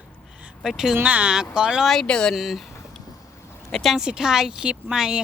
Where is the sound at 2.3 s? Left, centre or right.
Centre.